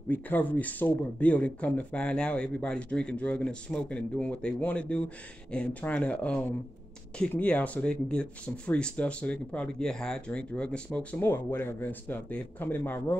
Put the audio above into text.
Recovery sober building. Come to find out, everybody's drinking, drugging, and smoking and doing what they want to do and trying to kick me out so they can get some free stuff, so they can probably get high, drink, drug, and smoke some more or whatever and stuff. They're coming in my room.